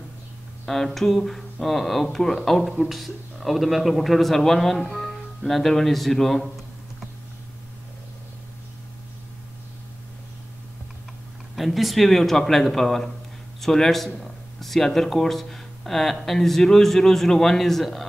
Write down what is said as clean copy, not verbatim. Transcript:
Two outputs of the microcontrollers are 1 1, another one is 0. And this way we have to apply the power. So let's see other codes. And 0001 is